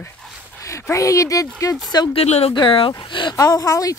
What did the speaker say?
Freya, you did good. So good, little girl. Oh, Holly.